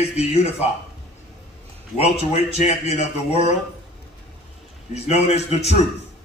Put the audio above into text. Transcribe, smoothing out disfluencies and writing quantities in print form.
Is the unified welterweight champion of the world. He's known as the Truth.